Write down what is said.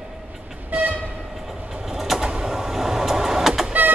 (no speech)